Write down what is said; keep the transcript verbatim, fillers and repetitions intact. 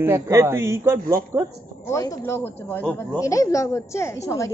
এ তুই ই কর, ব্লক কর। ওই তো ব্লগ হচ্ছে, ভয়েস ও ব্লগ। এটাই ব্লগ হচ্ছে। সবাই।